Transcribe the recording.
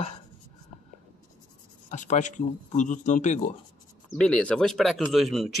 As partes que o produto não pegou. Beleza, vou esperar aqui os 2 minutinhos.